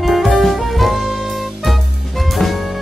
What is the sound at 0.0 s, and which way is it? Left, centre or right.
Music, centre.